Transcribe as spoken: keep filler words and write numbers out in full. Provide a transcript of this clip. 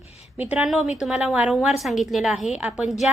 मित्रांनो, मी तुम्हाला वारंवार सांगितलेलं आहे, आपण ज्या